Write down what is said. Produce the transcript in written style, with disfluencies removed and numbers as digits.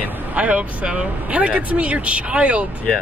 I hope so. And I get to meet your child. Yeah.